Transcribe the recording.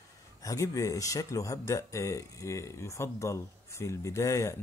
هجيب الشكل وهبدأ. يفضل في البداية.